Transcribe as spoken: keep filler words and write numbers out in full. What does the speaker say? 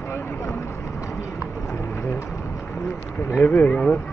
Heavy, yani.